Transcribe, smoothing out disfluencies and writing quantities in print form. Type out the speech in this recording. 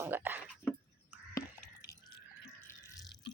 வாங்க.